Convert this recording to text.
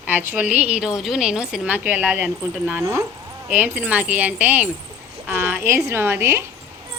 Actually ఈరోజు నేను సినిమాకి వెళ్ళాలి అనుకుంటున్నాను. ఏం సినిమాకి అంటే, ఏం సినిమా అది?